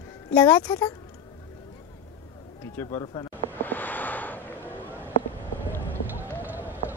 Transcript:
लगा था ना। नीचे बर्फ है ना।